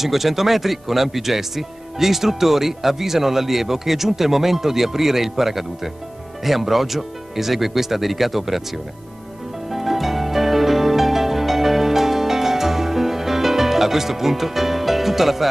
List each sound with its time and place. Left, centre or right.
0.0 s speech: centre
9.7 s music: centre